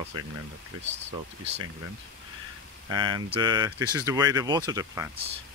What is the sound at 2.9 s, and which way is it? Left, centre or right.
Speech, centre.